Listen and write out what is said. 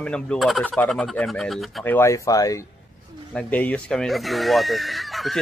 Kami ng Blue Waters para mag-ML, maki-wifi. Nag-day use kami sa Blue Waters. Which